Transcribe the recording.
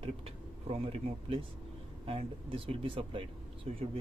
Tripped from a remote place and this will be supplied. So you should be